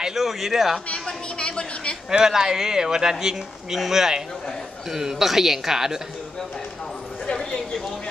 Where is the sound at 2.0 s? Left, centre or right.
Centre.